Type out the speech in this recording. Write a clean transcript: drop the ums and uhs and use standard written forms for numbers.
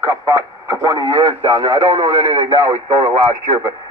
About 20 years down there. I don't own anything now. We sold it last year, but